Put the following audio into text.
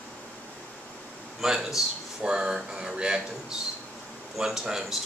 Minus, for our reactants, 1 times